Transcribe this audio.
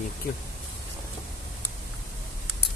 Thank you.